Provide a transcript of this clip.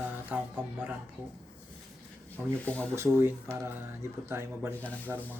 tamang pamamaraan po. Huwag niyo pong abusuin para hindi po tayo mabalikan ng karma.